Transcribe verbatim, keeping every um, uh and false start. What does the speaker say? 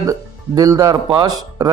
Dildar Pash.